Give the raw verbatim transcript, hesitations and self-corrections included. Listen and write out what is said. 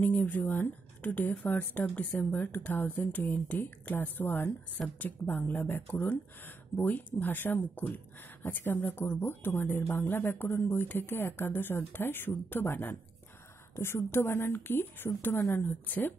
Morning everyone. Today first of December two thousand twenty, class one, subject Bangla ব্যাকরণ, বই ভাষা মুকুল। আজকে আমরা করব তোমাদের বাংলা ব্যাকরণ বই থেকে একাদশ অধ্যায় শুদ্ধ বানান। তো শুদ্ধ বানান কি? শুদ্ধ বানান হচ্ছে